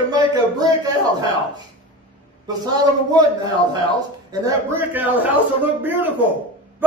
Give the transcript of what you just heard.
Make a brick outhouse beside of a wooden outhouse, and that brick outhouse will look beautiful.